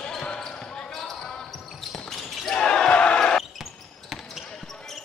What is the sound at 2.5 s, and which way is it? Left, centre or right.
Basketball bounce, centre.